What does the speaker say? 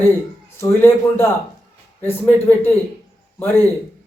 సోయి లేకుండా press meet పెట్టి మరి.